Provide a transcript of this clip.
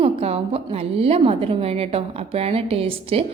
ഒക്കെ ആകുമ്പോൾ നല്ല മധുരം വേണം കേട്ടോ, അപ്പോഴാണ് ടേസ്റ്റ്.